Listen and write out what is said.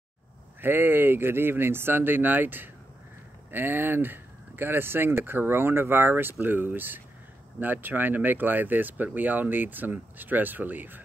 Hey, good evening, Sunday night, and I gotta sing the coronavirus blues. Not trying to make light of this, but we all need some stress relief.